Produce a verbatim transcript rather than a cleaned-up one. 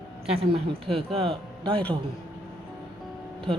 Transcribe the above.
การทำงานของเธอก็ด้อยลง เธอ